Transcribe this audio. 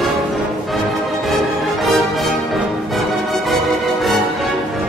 (no speech)